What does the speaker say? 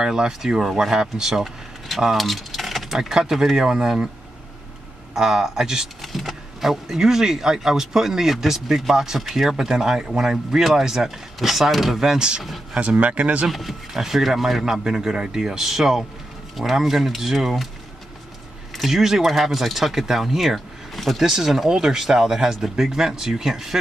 I left you or what happened. So I cut the video, and then I was putting this big box up here, but then when I realized that the side of the vents has a mechanism, I figured that might have not been a good idea. So what I'm gonna do, because usually what happens, I tuck it down here, but this is an older style that has the big vent, so you can't fit.